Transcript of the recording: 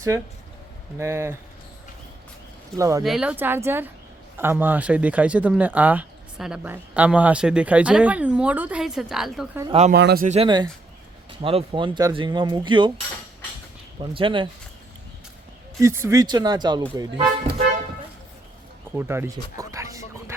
છે અને કેટલા વાગ્યા? લઈ લઉં ચાર્જર. આ મહાશય દેખાય છે તમને આ? 12:30. આ મહાશય દેખાય છે? અરે પણ મોડું થાય છે, ચાલ તો ખરી. આ માણસે છે ને મારો ફોન ચાર્જિંગમાં મૂક્યો, પણ છે ને ઈ સ્વિચ ના ચાલુ કરી. ખોટાડી છે, ખોટાડી છે.